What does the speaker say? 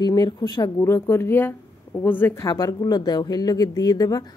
ডিমের খোসা গুঁড়ো করিয়া ও যে খাবারগুলো দেও এর লগে দিয়ে দেবা।